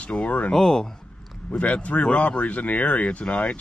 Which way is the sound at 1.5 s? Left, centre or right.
Left.